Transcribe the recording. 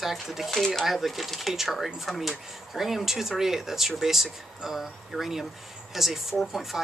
Fact, the decay, I have the decay chart right in front of me. Uranium-238, that's your basic uranium, has a 4.5